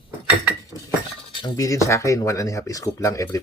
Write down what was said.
Ang bilin sa akin, 1.5 scoop lang every